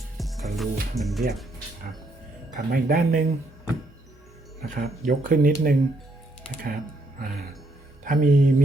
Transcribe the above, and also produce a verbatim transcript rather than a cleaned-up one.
ก็ลูบให้มันเรียบครับกลับมาอีกด้านหนึ่ง นะครับ ยกขึ้นนิดนึง นะครับ ถ้ามี